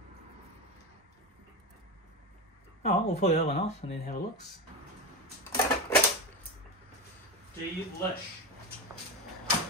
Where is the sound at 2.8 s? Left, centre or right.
Centre.